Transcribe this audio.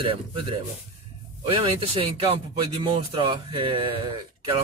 Vedremo, vedremo. Ovviamente se in campo poi dimostra che ha la